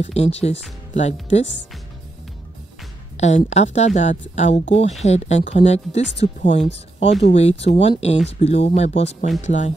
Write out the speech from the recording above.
Inches like this. And after that, I will go ahead and connect these 2 points all the way to 1 inch below my bust point line.